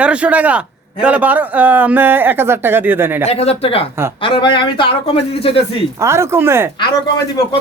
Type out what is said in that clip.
1300 টাকা। তাহলে 1000 টাকা দিয়ে দেন এটা। 1000 টাকা? হ্যাঁ। আরে ভাই, আমি তো আরো কমে দিতে চাইতেছি। আরো কমে? আরো কমে দিব।